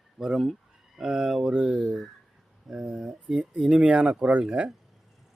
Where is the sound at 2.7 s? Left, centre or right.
Centre.